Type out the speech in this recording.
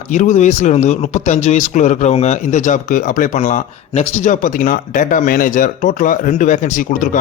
20 வயசுலேருந்து 35 வயசுக்குள்ளே இருக்கிறவங்க இந்த ஜாப்க்கு அப்ளை பண்ணலாம். நெக்ஸ்ட் ஜாப் பார்த்தீங்கன்னா டேட்டா மேனேஜர். டோட்டலாக ரெண்டு வேகன்சி கொடுத்துருக்காங்க.